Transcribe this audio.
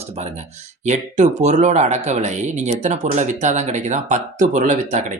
பாருங்க, 8 பொருளோட அடக்க விலை நீங்கள் எத்தனை பொருளை விற்றா தான் கிடைக்குதா? 10 பொருளை விற்றா கிடைக்கும்.